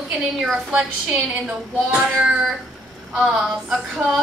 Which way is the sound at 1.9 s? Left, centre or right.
Centre.